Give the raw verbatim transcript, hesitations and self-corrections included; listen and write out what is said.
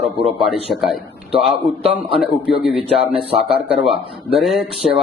પૂરો પાડી શકાય. તો આ ઉત્તમ અને ઉપયોગી વિચારને સાકાર કરવા દરેક સેવા.